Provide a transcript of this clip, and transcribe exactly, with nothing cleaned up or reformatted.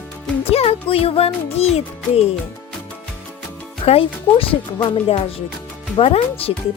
Дякую вам, дітки. Хай в кошик вам ляжуть баранчики.